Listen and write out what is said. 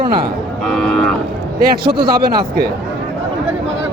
না, 100 তো যাবে না আজকে।